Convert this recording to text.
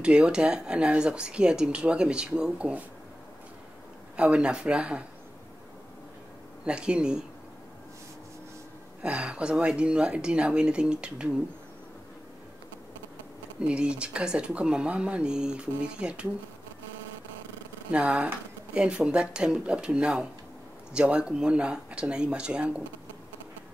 Mtu yeyote anaweza kusikia ati mtoto wake ameshikiwa huko awe na furaha, lakini kwa sababu I didn't have anything to do, nilijikaza tu kama mama, nivumilia tu, na and from that time up to now sijawahi kumwona hata na hii macho yangu.